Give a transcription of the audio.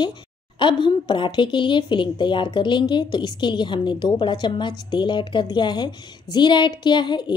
अब हम पराठे के लिए फिलिंग तैयार कर लेंगे। तो इसके लिए हमने 2 बड़ा चम्मच तेल ऐड कर दिया है, ज़ीरा ऐड किया है।